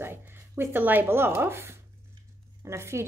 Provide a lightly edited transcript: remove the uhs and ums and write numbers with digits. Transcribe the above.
With the label off and a few